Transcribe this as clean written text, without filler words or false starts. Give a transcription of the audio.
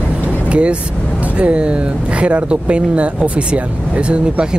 Que es Gerardo Penna Oficial. Esa es mi página.